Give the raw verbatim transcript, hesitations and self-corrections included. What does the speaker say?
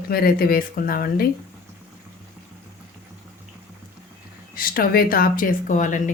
కొత్తిమీర అయితే వేసుకుందామండి. స్టవ్ అయితే ఆఫ్ చేసుకోవాలండి.